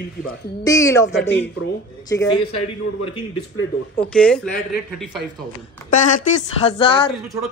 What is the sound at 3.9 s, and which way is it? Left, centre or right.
Speech, centre.